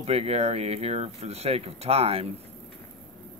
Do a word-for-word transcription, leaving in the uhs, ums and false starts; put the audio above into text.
Big area here for the sake of time.